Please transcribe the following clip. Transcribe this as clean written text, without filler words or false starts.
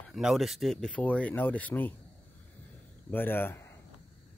Noticed it before it noticed me. But